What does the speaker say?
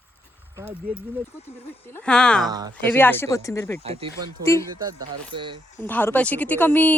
काय देत बी नाही. कोथिंबीर भेटते ना? हा, हे बी अशी कोथिंबीर भेटते. ती पण थोडी देतात 10 रुपये. 10 रुपयाची किती कमी.